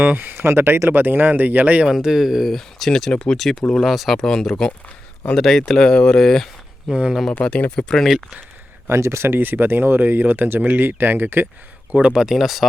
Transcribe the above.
அந்த டயத்தில் பார்த்திங்கன்னா அந்த இலையை வந்து சின்ன சின்ன பூச்சி புழுவெலாம் சாப்பிட வந்திருக்கும். அந்த டயத்தில் ஒரு நம்ம பார்த்திங்கன்னா ஃபிப்ரனில் 5% ஈஸி பார்த்திங்கன்னா ஒரு 25 மில்லி டேங்குக்கு கூட பார்த்திங்கன்னா.